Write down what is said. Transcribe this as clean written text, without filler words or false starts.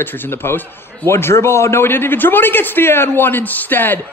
Richards in the post. One dribble. Oh, no, he didn't even dribble. He gets the and one instead.